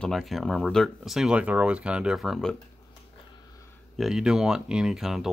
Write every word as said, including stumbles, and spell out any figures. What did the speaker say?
I can't remember. They're, it seems like they're always kind of different, but yeah, you don't want any kind of